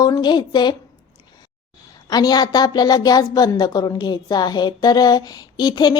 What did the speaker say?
घ्यायचे आणि आता आपल्याला गॅस बंद करून घ्यायचा आहे. तर इथे मी